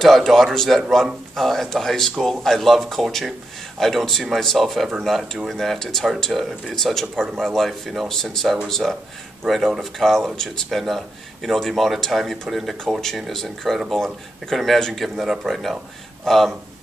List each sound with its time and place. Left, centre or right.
0.0 s speech: centre